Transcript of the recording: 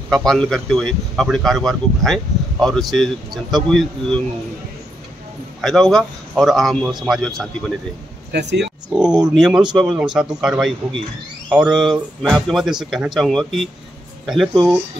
का पालन करते हुए अपने कारोबार को बढ़ाएं और उससे जनता को भी फायदा होगा और आम समाज में शांति बनी रहे। तो नियम अनुसार तो कार्रवाई होगी। और मैं आपके माध्यम से कहना चाहूँगा कि पहले तो।